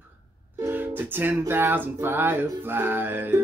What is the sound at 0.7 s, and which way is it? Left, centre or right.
Music, right.